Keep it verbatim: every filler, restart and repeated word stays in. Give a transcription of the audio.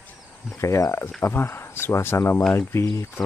Kayak apa, suasana maghrib.